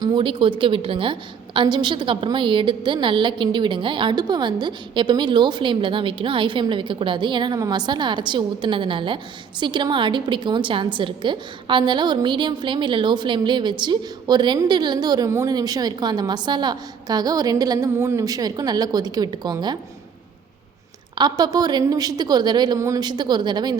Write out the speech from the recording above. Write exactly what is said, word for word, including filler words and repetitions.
மூடி கொதிக்க விட்டுருங்க. அஞ்சு நிமிஷத்துக்கு அப்புறமா எடுத்து நல்லா கிண்டி விடுங்க. அடுப்பை வந்து எப்போவுமே லோ ஃப்ளேமில் தான் வைக்கணும், ஹை ஃப்ளேமில் வைக்கக்கூடாது. ஏன்னா நம்ம மசாலா அரைச்சி ஊற்றுனதுனால சீக்கிரமாக அடி பிடிக்கவும் சான்ஸ் இருக்குது. அதனால் ஒரு மீடியம் ஃப்ளேம் இல்லை லோ ஃப்ளேம்லேயே வச்சு ஒரு ரெண்டுலேருந்து ஒரு மூணு நிமிஷம் வரைக்கும் அந்த மசாலாக்காக ஒரு ரெண்டுலேருந்து மூணு நிமிஷம் வரைக்கும் நல்லா கொதிக்க விட்டுக்கோங்க. அப்பப்போ ஒரு ரெண்டு நிமிஷத்துக்கு ஒரு தடவை இல்லை மூணு நிமிஷத்துக்கு ஒரு தடவை இந்த.